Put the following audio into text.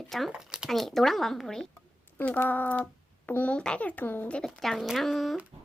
장 아니 노란 관보리 이거 몽몽 딸기사탕 봉지 100장이랑.